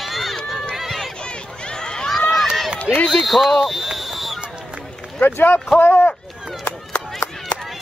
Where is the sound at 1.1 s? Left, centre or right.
Left.